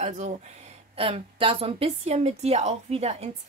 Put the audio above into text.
Also da so ein bisschen mit dir auch wieder ins